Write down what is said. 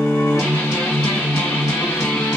(no speech)